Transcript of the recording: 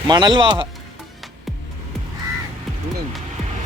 മണൽവാഹ.